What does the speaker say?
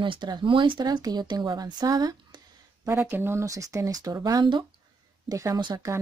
Nuestras muestras que yo tengo avanzada para que no nos estén estorbando. Dejamos acá.